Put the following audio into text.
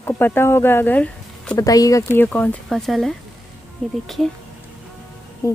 आपको पता होगा अगर तो बताइएगा कि ये कौन सी फसल है। ये देखिए।